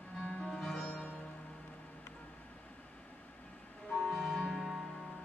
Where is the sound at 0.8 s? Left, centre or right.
Left.